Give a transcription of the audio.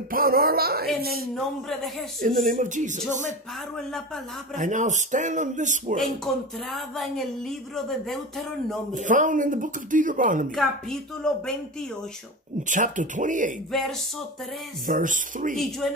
Upon our lives. En el nombre de Jesús. In the name of Jesus. Yo me paro en la palabra I now stand on this word encontrada en el libro de Deuteronomio, found in the book of Deuteronomy, capítulo 28, chapter 28, verso 3. Verse 3. Y yo en